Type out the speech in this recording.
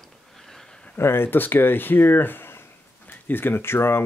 All right, this guy here, he's going to draw.